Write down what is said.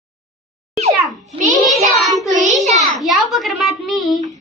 श्याम. मीही श्याम, तूही श्याम. या उपक्रमात मी.